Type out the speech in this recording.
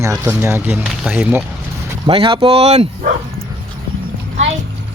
Nga aton nga ginpahimo. Maayong hapon! Ay.